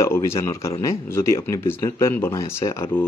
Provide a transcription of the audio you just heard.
অভিযানৰ কাৰণে। যদি আপুনি বিজনেছ প্লেন বনাই আছে আৰু।